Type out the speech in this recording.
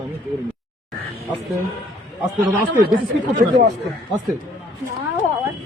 আস্তে আস্তে দাদা, আস্তে, বেশি স্পিড করছো কেন? আস্তে আস্তে। না, ও আবার।